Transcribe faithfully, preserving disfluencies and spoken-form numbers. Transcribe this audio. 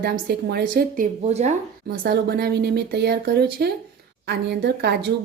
બદામ શેક મળે છે તેવો જ આ મસાલો બનાવીને મેં તૈયાર કર્યો છે. આની અંદર કાજુ.